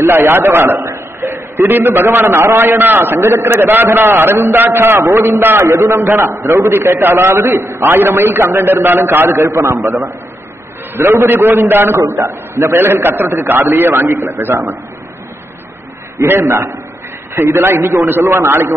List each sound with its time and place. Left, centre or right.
0.0 s a man's voice: right
0.7 s a sound: right
1.3 s a man's voice: right
16.2 s a man's voice: right